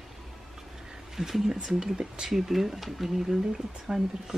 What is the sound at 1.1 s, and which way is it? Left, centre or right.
Speech, centre.